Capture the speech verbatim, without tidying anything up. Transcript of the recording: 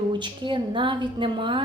Ручки, навіть немає.